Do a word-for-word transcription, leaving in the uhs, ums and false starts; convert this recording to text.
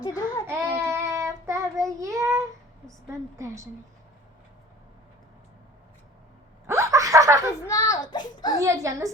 Ти друга, ти третя. Е, в тебе є збентежений. Ти знала, ти Ні, я не.